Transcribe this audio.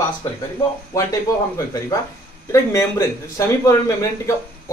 Pass କରିପାରିବ। One type of ଆମେ କହିପାରିବା ଯୋଉଟା ମେମ୍ବ୍ରେନ୍, ସେମି ପରମିଏବଲ ମେମ୍ବ୍ରେନ୍ ଟିକେ।